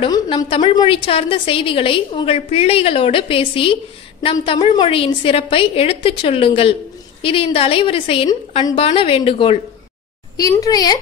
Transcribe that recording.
நம் தமிழ்மொழி சார்ந்த செய்திகளை உங்கள் பிள்ளைகளோடு பேசி நம் தமிழ் மொழியின் சிறப்பை எடுத்துச் சொல்லுங்கள். இது இந்த அலைவரிசையின் அன்பான வேண்டுகோள். இன்றைய